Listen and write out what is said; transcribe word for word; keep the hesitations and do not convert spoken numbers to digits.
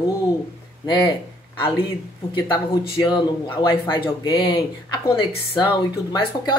Né? Ali porque tava roteando o Wi-Fi de alguém, a conexão e tudo mais, qualquer